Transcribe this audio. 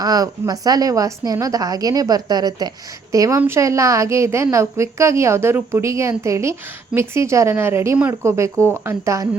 ಆ ಮಸಾಲೆ ವಾಸನೆ ಅನ್ನೋದು ಹಾಗೇ ಬರ್ತಾ ಇರುತ್ತೆ. ತೇವಾಂಶ ಎಲ್ಲ ಹಾಗೇ ಇದೆ. ನಾವು ಕ್ವಿಕ್ಕಾಗಿ ಯಾವ್ದಾದ್ರು ಪುಡಿಗೆ ಅಂತೇಳಿ ಮಿಕ್ಸಿ ಜಾರನ್ನು ರೆಡಿ ಮಾಡ್ಕೋಬೇಕು ಅಂತ.